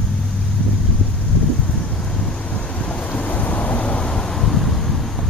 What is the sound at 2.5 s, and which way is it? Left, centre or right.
Vehicle, left.